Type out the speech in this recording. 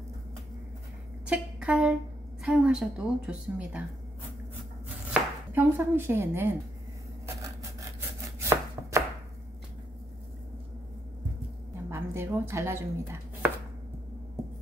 채칼 사용하셔도 좋습니다. 평상시에는 그냥 맘대로 잘라줍니다.